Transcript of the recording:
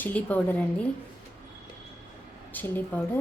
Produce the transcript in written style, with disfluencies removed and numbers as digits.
Chilli powder అండి, chilli powder.